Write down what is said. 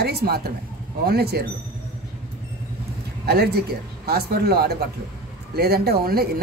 శారీస్ మాత్రమే, ఓన్లీ చీరలు. Allergy care, హాస్పిటల్లో వాడే బట్టలు, లేదంటే ఓన్లీ.